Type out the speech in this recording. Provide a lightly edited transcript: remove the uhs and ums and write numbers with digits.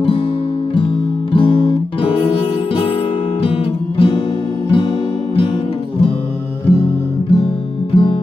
(no speech)